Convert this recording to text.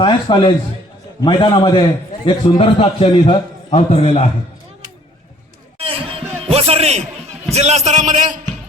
Science college मैदानामध्ये एक सुंदरसा क्षण इथं अवतरलेला आहे. वसरणी जिल्हा स्तरामध्ये.